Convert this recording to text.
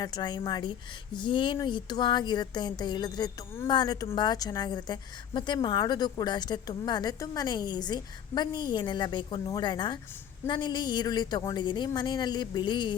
Try ಮಾಡಿ. ಏನು ಹಿತವಾಗಿರುತ್ತೆ ಅಂತ ಹೇಳಿದ್ರೆ ತುಂಬ ಅಂದರೆ ತುಂಬ ಚೆನ್ನಾಗಿರುತ್ತೆ. ಮತ್ತು ಮಾಡೋದು ಕೂಡ ಅಷ್ಟೇ ತುಂಬ ಅಂದರೆ ತುಂಬಾ ಈಸಿ. ಬನ್ನಿ ಏನೆಲ್ಲ ಬೇಕು ನೋಡೋಣ. ನಾನಿಲ್ಲಿ ಈರುಳ್ಳಿ ತೊಗೊಂಡಿದ್ದೀನಿ. ಮನೆಯಲ್ಲಿ ಬಿಳಿ.